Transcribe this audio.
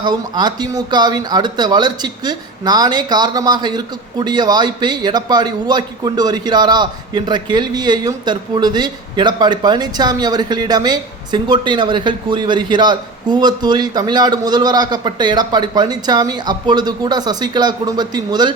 அதிமுகவின் அடுத்த வளர்ச்சிக்கு நானே காரணமாக இருக்கக்கூடிய வாய்ப்பை எடப்பாடி உருவாக்கி கொண்டு வருகிறாரா என்ற கேள்வியையும் தற்பொழுது எடப்பாடி பழனிசாமி அவர்களிடமே செங்கோட்டையன் அவர்கள் கூறி வருகிறார். கூவத்தூரில் தமிழ்நாடு முதல்வராக்கப்பட்ட எடப்பாடி பழனிசாமி அப்பொழுது கூட சசிகலா குடும்பத்தின் முதல்